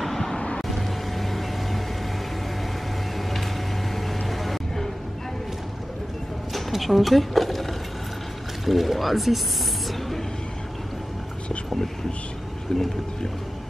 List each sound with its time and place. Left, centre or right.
0.0 s vehicle: centre
3.9 s vehicle: centre
6.5 s a sound: centre
8.6 s speech: centre
9.8 s a sound: centre
12.7 s speech: centre